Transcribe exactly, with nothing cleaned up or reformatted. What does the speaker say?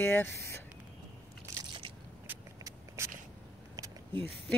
If you think